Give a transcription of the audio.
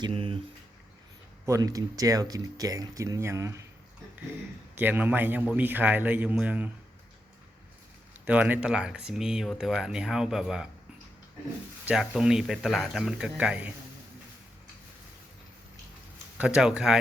กินป่นกินแจ่วกินแกงกินหยัง แกงหน่อไม้ยังบ่มีขายเลยอยู่เมือง แต่ว่าในตลาดก็สิมีอยู่ แต่ว่าอันนี้เฮาแบบว่า จากตรงนี้ไปตลาดนะมันก็ไกล เขาเจ้าขาย